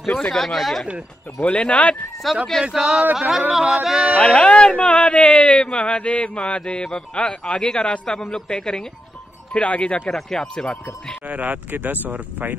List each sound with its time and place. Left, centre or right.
0.3 s speech: centre
1.4 s speech: centre
2.3 s speech: centre
2.7 s speech: centre
4.2 s speech: centre
11.2 s speech: right